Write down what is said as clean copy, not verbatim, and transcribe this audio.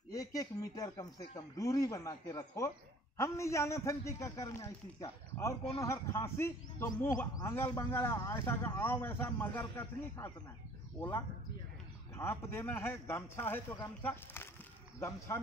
1-1 metre कम से कम दूरी बना के रखो। हम नहीं जानत हन कि ककर में ऐसी का और कोनो हर खांसी तो मुंह आंगल बंगल ऐसा का आओ ऐसा मगर कच नहीं खांसना है, ओला ढांप देना है। गमछा है तो गमछा, गमछा।